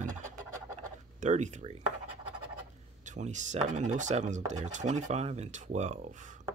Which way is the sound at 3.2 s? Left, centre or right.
Right.